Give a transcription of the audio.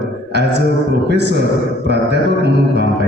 As a professor, प्राध्यापक म्हणून काम पाहिलं.